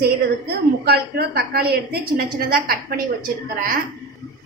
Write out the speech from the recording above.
செய்கிறதுக்கு 3/4 கிலோ தக்காளி எடுத்து சின்ன சின்னதாக கட் பண்ணி வச்சுருக்கிறேன்.